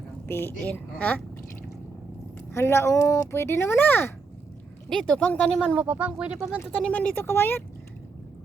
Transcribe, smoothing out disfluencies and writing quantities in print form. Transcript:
Piin, ha? Hala, oh, pwede naman ah. Dito, pang taniman mo pa, pang. Pwede pa man to taniman dito, kawayan.